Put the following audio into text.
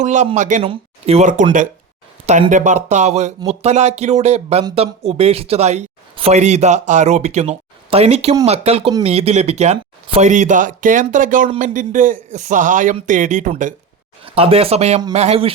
ഉള്ള മകനും ഇവർക്കുണ്ട്. തന്റെ ഭർത്താവ് മുത്തലാഖിലൂടെ ബന്ധം ഉപേക്ഷിച്ചതായി ഫരീദ ആരോപിക്കുന്നു. തനിക്കും മക്കൾക്കും നീതി ലഭിക്കാൻ ഫരീദ കേന്ദ്ര ഗവൺമെന്റിന്റെ സഹായം തേടിയിട്ടുണ്ട്. അതേസമയം മെഹവിഷ്.